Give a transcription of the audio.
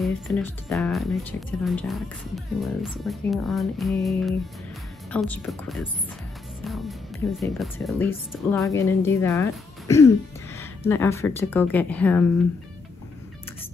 I finished that and I checked it on Jax, and he was working on a algebra quiz. So he was able to at least log in and do that. And I offered to go get him.